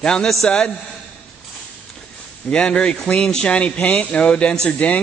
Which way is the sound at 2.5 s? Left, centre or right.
Centre.